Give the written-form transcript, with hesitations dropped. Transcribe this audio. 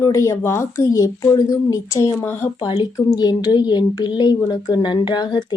உன்னுடைய வாக்கு எப்பொழுதும் நிச்சயமாக பலிக்கும் என்று என் பிள்ளை உனக்கு நன்றாக.